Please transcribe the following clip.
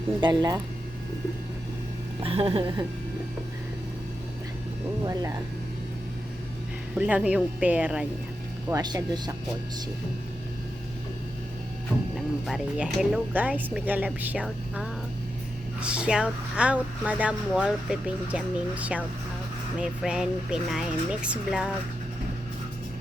Dala. Oh, wala. Kulang yung pera niya. Kuha siya doon sa kotse ng barya. Hello guys, mega love shout out. Shout out Madam Wolpe Benjamin. Shout out my friend Pinay Mix Vlog.